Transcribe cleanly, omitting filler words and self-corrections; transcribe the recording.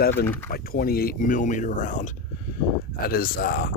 By 28 millimeter round. That is